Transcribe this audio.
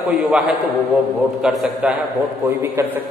कोई युवा है तो वो वोट कर सकता है, वोट कोई भी कर सकता।